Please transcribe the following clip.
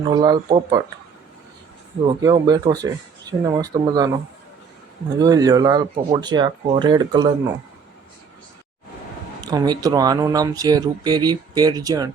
લાલ પોપટ જો કેવો બેઠો છે ને મસ્ત મજાનો. જોઈ લ્યો, લાલ પોપટ છે આખો રેડ કલરનો. તો મિત્રો, આનું નામ છે રૂપેરી પેરજન્ટ.